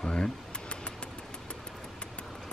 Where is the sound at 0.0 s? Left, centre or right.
Left.